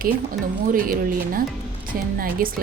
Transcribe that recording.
ಒಂದು 3 ಈರುಳ್ಳಿನ ಚೆನ್ನಾಗಿ.